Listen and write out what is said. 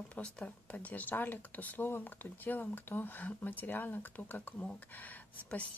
Просто поддержали, кто словом, кто делом, кто материально, кто как мог. Спасибо.